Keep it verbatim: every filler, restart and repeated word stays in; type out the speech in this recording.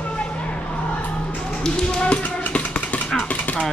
Ah, all right.